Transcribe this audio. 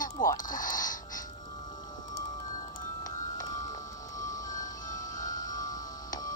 What?